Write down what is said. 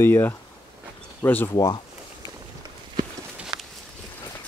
The reservoir.